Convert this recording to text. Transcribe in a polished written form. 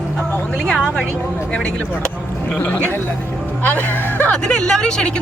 അപ്പൊ ഒന്നില്ലെങ്കിൽ ആ വഴി എവിടെയെങ്കിലും പോകണം. അതിനെല്ലാവരും ക്ഷണിക്കുന്നു.